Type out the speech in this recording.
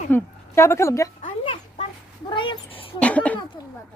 Gel bakalım gel. Anne bak burayı şuradan hatırladım.